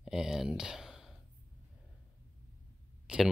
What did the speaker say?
And Ken.